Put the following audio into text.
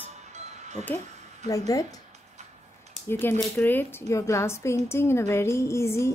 Okay, like that. You can decorate your glass painting in a very easy